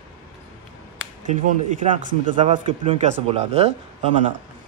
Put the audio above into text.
Telefonni ekran qismida заводской plyonkasi bo'ladi va mana.